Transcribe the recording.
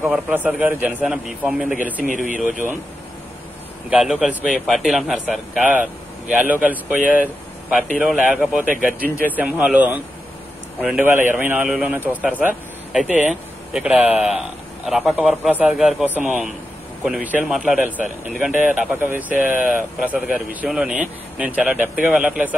వరప్రసాద్ గారు జనసేన బీఫామ్ మీద గెలిచి మీరు ఈ రోజు గాల్లో కలిసిపోయే పార్టీలు అంటున్నారు సార్. గాల్లో కలిసిపోయే పార్టీలో లేకపోతే గర్జించే సింహాలో 2024లోనే చూస్తారు సార్. అయితే ఇక్కడ రాపాక వరప్రసాద్ గారి కోసము కొన్ని విషయాలు మాట్లాడాలి సార్. ఎందుకంటే రాపాక ప్రసాద్ గారి విషయంలోని నేను చాలా డెప్త్ గా వెళ్ళట్లేదు సార్.